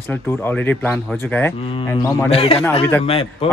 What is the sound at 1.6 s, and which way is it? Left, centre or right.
Speech, centre.